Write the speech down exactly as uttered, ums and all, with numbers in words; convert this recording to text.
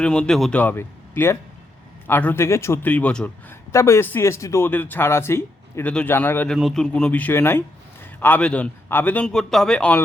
মধ্যে হতে হবে। ক্লিয়ার? আঠেরো থেকে ছত্রিশ বছর। তারপর এসসি, এসটি তো ওদের ছাড় আছেই, এটা তো জানার, এটা নতুন কোনো বিষয় নয়। আবেদন আবেদন করতে হবে অনলাইন।